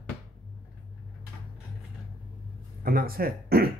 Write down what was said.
And that's it.